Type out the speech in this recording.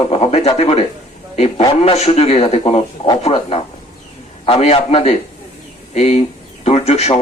হবে, যাতে করে এই বন্যার সুযোগে যাতে কোনো অপরাধ না হয়। আমি আপনাদের এই দুর্যোগ।